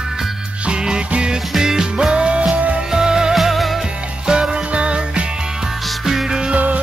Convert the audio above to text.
She gives me more love, better love, sweeter love.